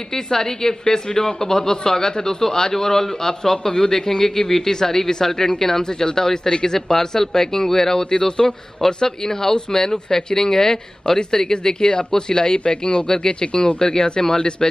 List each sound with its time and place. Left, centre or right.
0.1 s a man's voice: centre